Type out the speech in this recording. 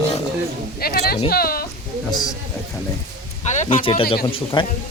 পুষ্করিণী। বাস এখানে নিচেটা যখন শুকায়।